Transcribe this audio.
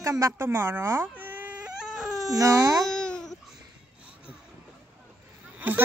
Come back tomorrow? No?